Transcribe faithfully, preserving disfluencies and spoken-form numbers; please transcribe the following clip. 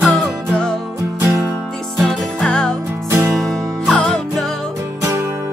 Oh no, these thunderclouds. Oh no.